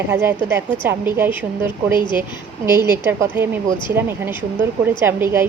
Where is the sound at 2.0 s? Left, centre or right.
Centre.